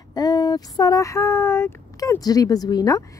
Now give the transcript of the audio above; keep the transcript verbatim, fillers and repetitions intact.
آه في الصراحة كانت تجربه زوينة.